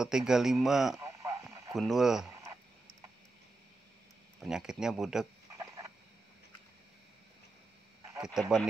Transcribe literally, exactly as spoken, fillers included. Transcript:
Tiga lima gundul, penyakitnya budek. Kita banding.